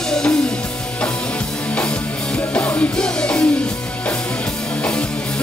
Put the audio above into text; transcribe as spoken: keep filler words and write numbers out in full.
Ne boli.